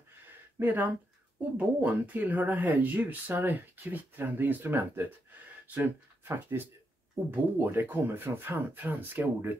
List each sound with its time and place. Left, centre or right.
0.6 s speech: right